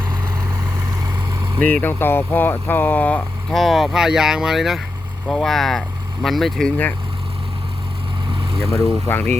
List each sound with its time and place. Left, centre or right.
1.5 s speech: left
3.5 s speech: centre
6.7 s speech: centre
8.7 s speech: left